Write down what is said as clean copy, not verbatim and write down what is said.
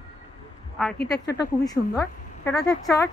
আর্কিটেকচারটা খুবই সুন্দর। সেটা হচ্ছে চার্চ।